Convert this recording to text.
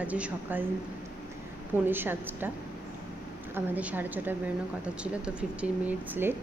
বাজে সকাল 6:45। আমাদের 6:30 বেরোনোর কথা ছিল, তো 15 মিনিটস লেট।